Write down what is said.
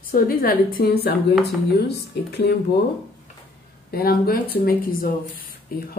So these are the things I'm going to use: a clean bowl, then I'm going to make use of a